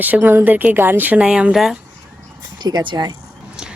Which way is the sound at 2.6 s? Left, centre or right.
Right.